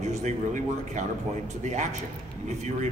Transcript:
They really were a counterpoint to the action. If you